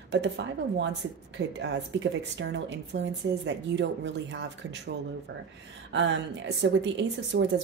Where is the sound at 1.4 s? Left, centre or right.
Right.